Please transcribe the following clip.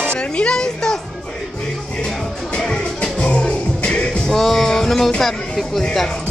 Pero mira estas. Oh, no me gustan picuditas.